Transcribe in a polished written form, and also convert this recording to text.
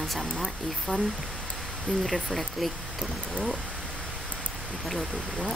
Sama event wing reflect click. Tunggu, ini perlu dua.